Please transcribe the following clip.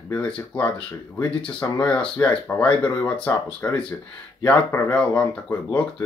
Без этих вкладышей, выйдите со мной на связь по Вайберу и Ватсапу. Скажите, я отправлял вам такой блок.